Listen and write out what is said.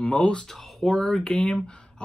Most horror game,